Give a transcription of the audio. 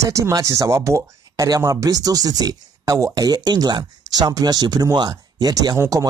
30 matches a wabɔ ɛde ama Bristol City ɛwɔ ɛyɛ England Championship no mu a yɛde ɛho nkɔmɔ.